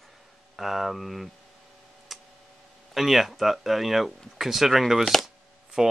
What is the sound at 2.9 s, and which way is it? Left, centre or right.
Speech, centre.